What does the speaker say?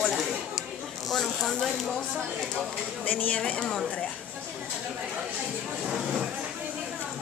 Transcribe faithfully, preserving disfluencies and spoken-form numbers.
Hola, con un fondo hermoso de nieve en Montreal.